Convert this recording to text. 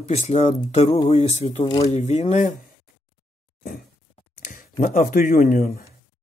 Після Другої світової війни на Автоюніон.